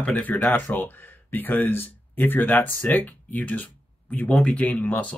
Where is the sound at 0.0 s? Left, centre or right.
Left.